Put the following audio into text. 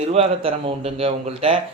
நிர்வாக திறமை உண்டுங்க உங்கள்கிட்ட.